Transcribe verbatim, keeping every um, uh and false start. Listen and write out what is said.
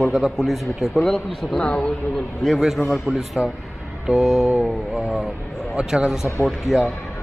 Kolkata police भी थे, Kolkata police था ना, वेस्ट बंगाल। ये वेस्ट बंगाल पुलिस था। तो आ, अच्छा खासा सपोर्ट किया।